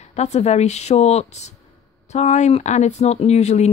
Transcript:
That's a very short time and it's not usually